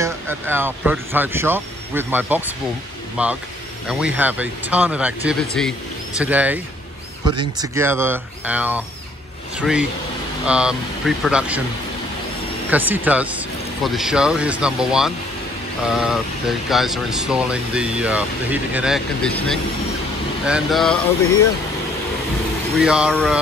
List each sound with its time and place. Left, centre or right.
0.0 s speech: centre
12.7 s speech: centre
22.8 s speech: centre